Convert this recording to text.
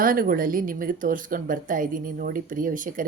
ವಿಧಾನಗಳಲ್ಲಿ ನಿಮಗೆ ತೋರಿಸ್ಕೊಂಡು ಬರ್ತಾ ಇದ್ದೀನಿ ನೋಡಿ ಪ್ರಿಯ ವೀಕ್ಷಕರೇ.